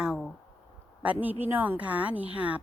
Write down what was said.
เอา บัดนี้พี่น้องคะ นี่หาบ